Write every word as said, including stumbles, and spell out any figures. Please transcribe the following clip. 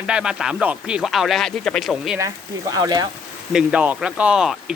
ได้มาสามดอกพี่เขาเอาแล้วฮะที่จะไปส่งนี่นะพี่เขาเอาแล้วหนึ่งดอกแล้วก็อีก